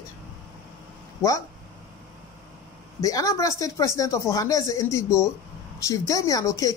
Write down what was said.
Well, the Anambra State President of Ohanaeze Ndigbo, Chief Damian Okeke,